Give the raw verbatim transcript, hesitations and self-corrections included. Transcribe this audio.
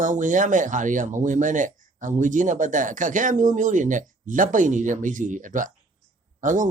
ဝင်ရမယ့်ဟာတွေကမဝင်ဘဲနဲ့ငွေကြေးနဲ့ပတ်သက်အခက်အခဲအမျိုးမျိုးတွေနဲ့လက်ပိတ်နေတဲ့မိတ်ဆွေတွေအတွက်နောက်ဆုံး။